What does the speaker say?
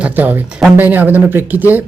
থাকতে হবে। অনলাইনে আবেদনের প্রেক্ষিতে।